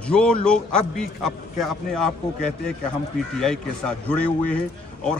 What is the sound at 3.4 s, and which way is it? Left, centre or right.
A man's voice, centre.